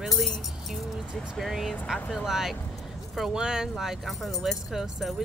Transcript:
Really huge experience. I feel like, for one, like I'm from the West Coast, so we